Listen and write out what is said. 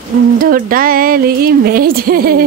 Đồ đây lý mẹ chứ.